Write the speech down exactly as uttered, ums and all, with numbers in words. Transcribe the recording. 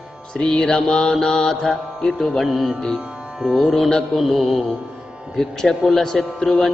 శ్రీరమానాథ ఇటువంటి క్రూరునకును భిక్షకుల శత్రువ.